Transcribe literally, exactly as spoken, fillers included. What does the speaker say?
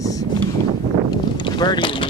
Birdie to me.